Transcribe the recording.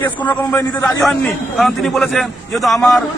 case কোনো রকমভাবে নিতে রাজি হননি, কারণ তিনি বলেছেন যেহেতু আমার